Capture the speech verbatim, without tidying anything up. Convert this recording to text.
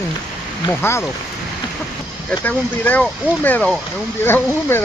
Mojado. Este es un video húmedo, es un video húmedo.